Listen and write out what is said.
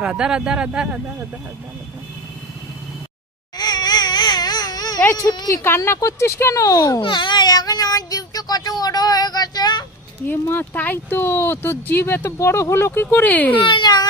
দাঁড়া দাঁড়া দাঁড়া দাঁড়া দাঁড়া দাঁড়া। এই ছুটকি, কান্না করছিস কেন? এখন আমার জিভটা কত বড় হয়ে গেছে। এ মা, তাই তো, তোর জিভ এত বড় হলো কি করে?